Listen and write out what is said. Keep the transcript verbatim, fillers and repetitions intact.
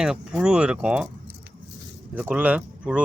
புழு இருக்கும், இதுக்குள்ளே புழு.